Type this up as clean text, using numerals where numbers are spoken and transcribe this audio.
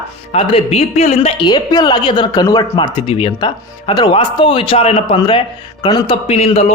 ಆದರೆ BPL ಇಂದ APL ಆಗಿ ಅದನ್ನು ಕನ್ವರ್ಟ್ ಮಾಡ್ತಿದ್ದೀವಿ ಅಂತ. ಅದರ ವಾಸ್ತವ ವಿಚಾರ ಏನಪ್ಪ ಅಂದರೆ, ಕಣ್ತಪ್ಪಿನಿಂದಲೋ.